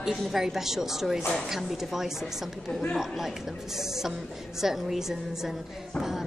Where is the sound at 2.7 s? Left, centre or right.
Centre.